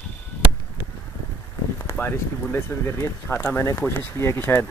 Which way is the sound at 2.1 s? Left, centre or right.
Left.